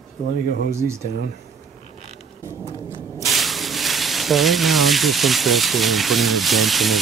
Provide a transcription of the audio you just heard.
So let me go hose these down. So right now I'm just interested in putting a dent in his